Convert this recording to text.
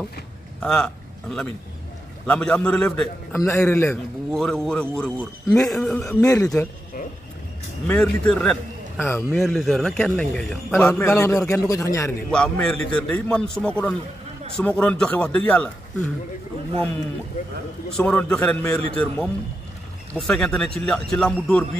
Ah Lamine, lamb ji am na relève de. Am na ay relève. Bu wóor a wóor a wóor a wóor. Mais meilleur lutteur. Meilleur lutteur ren. Waaw, meilleur lutteur nag kenn lañ koy jox. Ballon d'or kenn du ko jox ñaari nit. Waaw, meilleur lutteur day man su ma ko doon joxe, wax dëgg yàlla. Moom su ma doon joxe ren meilleur lutteur moom, bu fekkente ne ci lambu dóor bi.